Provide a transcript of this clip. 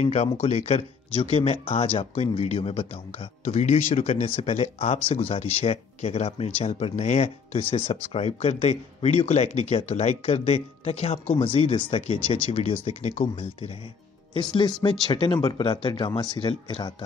इन ड्रामों को लेकर जो कि मैं आज आपको इन वीडियो में बताऊंगा। तो वीडियो शुरू करने से पहले आपसे गुजारिश है कि अगर आप मेरे चैनल पर नए हैं तो इसे सब्सक्राइब कर दे, वीडियो को लाइक नहीं किया तो लाइक कर दे, ताकि आपको मजीद इस तरह की अच्छी अच्छी वीडियोस देखने को मिलती रहें। इस लिस्ट में छठे नंबर पर आता है ड्रामा सीरियल इरादा।